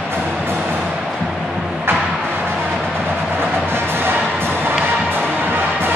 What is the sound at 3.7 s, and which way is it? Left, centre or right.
Music, right.